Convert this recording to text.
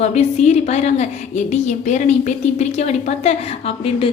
அப்படியே சீறி பாயிறாங்க. எடி என் பேரனையும் பேத்தியும் பிரிக்க வாடி பார்த்த அப்படின்ட்டு.